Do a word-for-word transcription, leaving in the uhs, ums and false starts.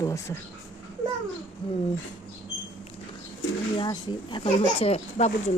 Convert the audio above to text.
আছে। হুম, আসি এখন হচ্ছে বাবুর জন্য।